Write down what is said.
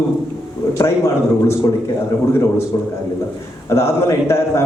Try ಮಾಡಿದ್ರು ಉಳಿಸ್ಕೊಳ್ಳಿಕ್ಕೆ, ಆದರೆ ಹುಡುಗರ ಉಳಿಸ್ಕೊಳ್ಳೋಕ್ಕಾಗಲಿಲ್ಲ. ಅದಾದ್ಮೇಲೆ ಎಂಟೈರ್ ಫ್ಯಾಮಿಲಿ.